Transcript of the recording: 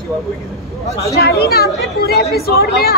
शालीन, आपने पूरे एपिसोड में।